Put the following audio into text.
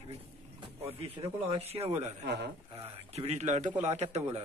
Oddiysida qulog'i kichkina bo'ladi. Ha, gibridlarda qulog'i katta bo'ladi.